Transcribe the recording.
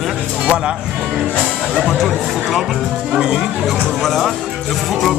Voilà. Le patron du Foufou Club. Oui. Donc voilà, le Foufou Club.